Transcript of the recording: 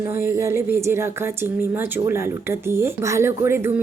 হয়ে গেলে ভেজে রাখা চিংড়ি মাছ ও আলুটা দিয়ে ভালো করে 2